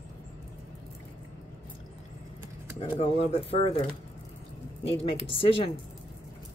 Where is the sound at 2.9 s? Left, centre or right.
Left.